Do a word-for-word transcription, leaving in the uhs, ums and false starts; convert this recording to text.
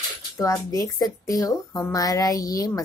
तो आप देख सकते हो हमारा ये।